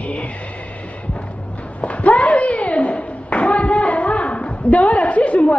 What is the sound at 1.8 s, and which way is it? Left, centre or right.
Clapping, left.